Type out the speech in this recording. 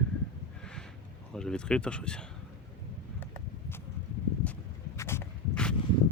Може, відкрито щось?